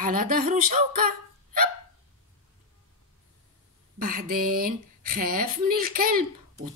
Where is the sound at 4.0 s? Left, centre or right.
Right.